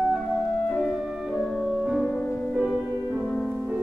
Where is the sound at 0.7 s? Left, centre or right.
Centre.